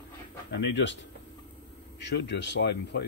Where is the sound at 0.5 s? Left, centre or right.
Left.